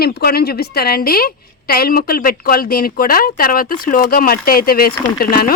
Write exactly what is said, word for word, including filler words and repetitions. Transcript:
నింపుకోవడం చూపిస్తానండి. టైల్ ముక్కలు పెట్టుకోవాలి దీనికి కూడా. తర్వాత స్లోగా మట్టి అయితే వేసుకుంటున్నాను.